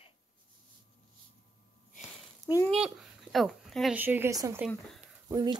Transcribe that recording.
Oh, I gotta show you guys something really